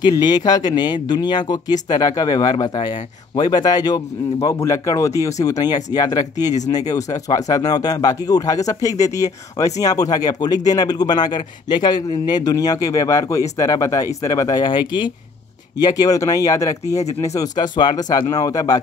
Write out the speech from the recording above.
कि लेखक ने दुनिया को किस तरह का व्यवहार बताया है। वही बताया जो बहुत भुलक्कड़ होती है उसे उतना ही याद रखती है जिसने कि उसका साधना होता है, बाकी को उठा के सब फेंक देती है। और ऐसे ही आप उठा के आपको लिख देना बिल्कुल बनाकर। लेखक ने दुनिया के व्यवहार को इस तरह बताया है कि यह केवल उतना ही याद रखती है जितने से उसका स्वार्थ साधना होता है, बाकी।